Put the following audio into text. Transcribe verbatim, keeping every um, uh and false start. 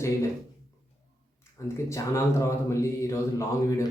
చేయలేము. అందుకే చాలా తర్వాత మళ్ళీ ఈరోజు లాంగ్ వీడియో.